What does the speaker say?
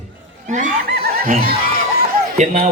ಇನ್ನ.